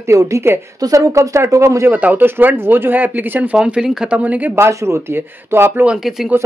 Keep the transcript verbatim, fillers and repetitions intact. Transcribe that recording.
हो, ठीक है। तो सर वो कब स्टार्ट होगा मुझे बताओ। तो स्टूडेंट वो जो है application form filling खत्म होने के बाद शुरू होती है। तो आप लोग अंकित सिंह को।